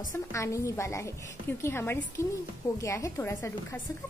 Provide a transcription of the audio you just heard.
मौसम आने ही वाला है, क्योंकि हमारी स्किन हो गया है थोड़ा सा रूखा सूखा।